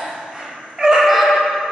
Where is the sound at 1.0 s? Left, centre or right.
Centre.